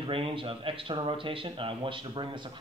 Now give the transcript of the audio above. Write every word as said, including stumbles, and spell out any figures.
Range of external rotation, and I want you to bring this across.